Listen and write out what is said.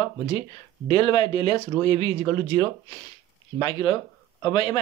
भनेपछि del by del S rho AV is equal to 0 बाँकी रह्यो। अब यसमा।